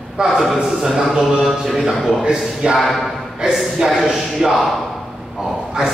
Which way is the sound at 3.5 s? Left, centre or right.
Centre.